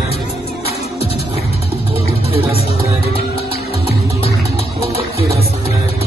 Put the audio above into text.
(no speech)